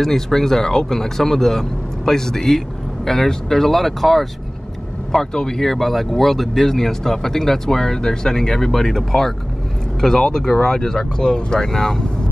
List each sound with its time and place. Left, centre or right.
0.0 s speech: centre
5.1 s speech: left
5.6 s speech: centre
6.6 s speech: centre